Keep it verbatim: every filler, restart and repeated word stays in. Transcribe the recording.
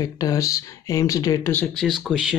Vectors, AIIMS Dare to Success question.